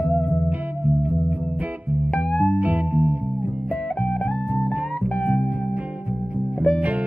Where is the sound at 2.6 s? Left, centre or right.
Right.